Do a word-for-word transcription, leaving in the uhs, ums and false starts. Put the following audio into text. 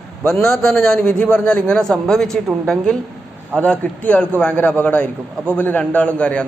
വന്നാൽ തന്നെ ഞാൻ വിധി പറഞ്ഞാൽ ഇങ്ങനെ സംഭവിച്ചിട്ടുണ്ടെങ്കിൽ അത് ആ കിട്ടിയ ആൾക്ക് ഭയങ്കര അപകടമായിരിക്കും. അപ്പോൾ ഇവര് രണ്ടാളും കരയാൻ.